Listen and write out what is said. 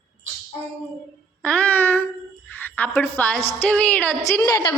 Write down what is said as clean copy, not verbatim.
అప్పుడు ఫస్ట్ వీడు వచ్చిండట.